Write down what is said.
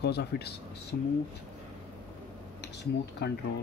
Because of its smooth control.